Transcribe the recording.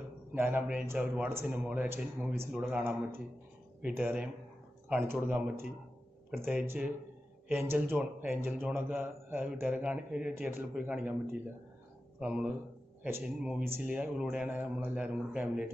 ഞാൻ അഭിനയിച്ച ഒരുപാട് സിനിമകൾ ഏഷ്യാനെറ്റ് മൂവീസിലൂടെ കാണാൻ പറ്റി, വീട്ടുകാരെയും കാണിച്ചു കൊടുക്കാൻ പറ്റി. പ്രത്യേകിച്ച് ഏഞ്ചൽ ജോണൊക്കെ വീട്ടുകാരെ തിയേറ്ററിൽ പോയി കാണിക്കാൻ പറ്റിയില്ല. നമ്മൾ ഏഷ്യാനെറ്റ് മൂവീസിലൂടെയാണ് നമ്മളെല്ലാവരും കൂടി ഫാമിലിയായിട്ട്.